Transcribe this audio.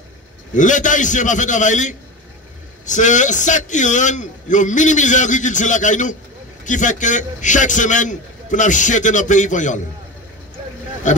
Leta ayisyen pa fè travay li, se sa ki rann yo minimize agrikilti lakay nou, ki fè ke chak semèn pou n ap chete nan peyi panyòl.